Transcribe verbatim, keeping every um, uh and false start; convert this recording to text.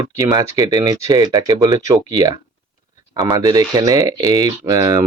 শুটকি মাছ কেটে নিচ্ছে, এটাকে বলে চকিয়া। আমাদের এখানে এই।